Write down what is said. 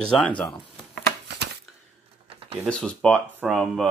Designs on them. Okay, this was bought from